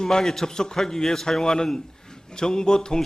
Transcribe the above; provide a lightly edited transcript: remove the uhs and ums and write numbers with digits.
망에 접속하기 위해 사용하는 정보통신.